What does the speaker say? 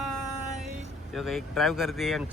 ते बघा, एक ड्राईव्ह करते. आमची.